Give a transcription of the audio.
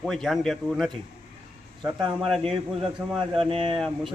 કોઈ ધ્યાન દેતું નથી. છતાં અમારા દેવી પૂજક સમાજ અને મુસ્લિમ.